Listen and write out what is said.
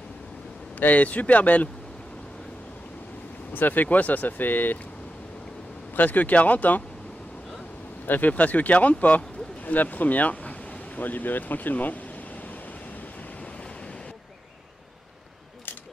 Elle est super belle. Ça fait quoi ça? Ça fait presque 40, hein? Elle fait presque 40 pas. La première, on va libérer tranquillement.